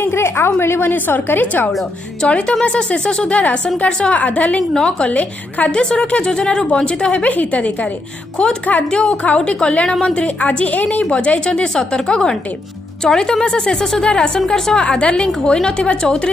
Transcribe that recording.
ଲିଙ୍କରେ ଆଉ ମିଳିବନି ସରକାରୀ ଚାଉଳ। ଚଳିତ ମାସ ଶେଷ ସୁଦ୍ଧା ରାସନ କାର୍ଡ ସହ ଆଧାର ଲିଙ୍କ ନ କଲେ ଖାଦ୍ୟ ସୁରକ୍ଷା ଯୋଜନାରୁ ବଞ୍ଚିତ ହେବେ ହିତାଧିକାରୀ। ଖୋଦ୍ ଖାଦ୍ୟ ଓ ଖାଉଟି କଲ୍ୟାଣ ମନ୍ତ୍ରୀ ଆଜି ଏନେଇ ବଜାଇଛନ୍ତି ସତର୍କ ଘଣ୍ଟି। ଚଳିତ ମାସ ଶେଷ ସୁଦ୍ଧା ରାସନ କାର୍ଡ ସହ ଆଧାର ଲିଙ୍କ ହୋଇନଥିବା 34।